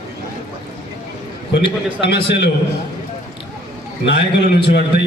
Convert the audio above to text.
కొన్ని కొన్ని సమస్యలు నాయకుల నుంచి పడతాయి.